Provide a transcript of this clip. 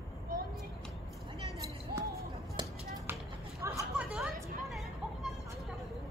언니. 아니. 아, 봤거든? 이번에는 거기만.